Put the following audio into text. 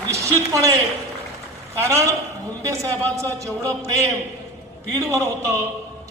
निश्चितपणे, कारण मुंडे साहेबांचं जेवढं प्रेम बीडवर होतं.